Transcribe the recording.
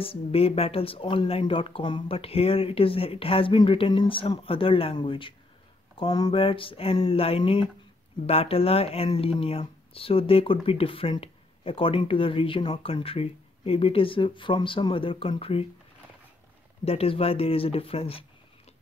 Beybattlesonline.com, but here it has been written in some other language. Combats en ligne, Batalla en Linea. So they could be different according to the region or country. Maybe it is from some other country. That is why there is a difference.